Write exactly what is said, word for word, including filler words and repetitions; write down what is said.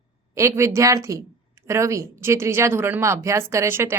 એક વિદ્યાર્થી રવિ, જે ત્રીજા ધોરણમાં અભ્યાસ કરે છે.